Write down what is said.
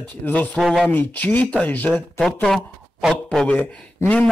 So slovami čítaj, že toto odpovie.